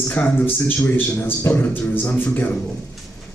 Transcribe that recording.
Kind of situation has put her through is unforgettable.